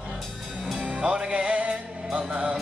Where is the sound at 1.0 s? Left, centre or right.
Right.